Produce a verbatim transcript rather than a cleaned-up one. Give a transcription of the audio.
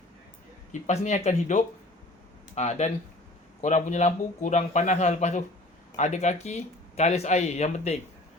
Kipas ni akan hidup. Ha, dan korang punya lampu kurang panas lah lepas tu. Ada kaki, kalis air yang penting.